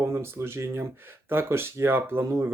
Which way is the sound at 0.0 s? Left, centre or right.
Right.